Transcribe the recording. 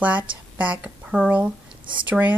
Flat back pearl strand.